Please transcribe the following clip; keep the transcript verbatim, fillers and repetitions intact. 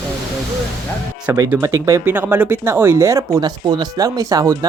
Sabay dumating pa yung pinakamalupit na oiler, punas-punas lang, may sahod na.